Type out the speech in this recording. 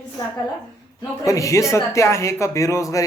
लाखाला नोकऱ्या पण हे सत्य आहे का बेरोजगारी?